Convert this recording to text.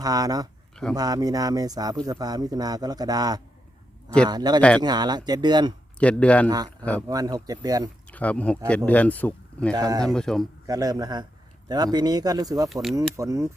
ภาเนาะ ครับ กุมภามีนาเมษาพฤษภามิถุนากรกฎา เจ็ด แล้วก็จะ แปด สิงหาละ7 เดือน 7 เดือน อ่ะ ครับ ประมาณ6-7 เดือน ครับ6-7 เดือนสุกเนี่ยครับ ใช่ ท่านผู้ชม ก็เริ่มแล้วฮะ แต่ว่าปีนี้ก็รู้สึกว่าฝน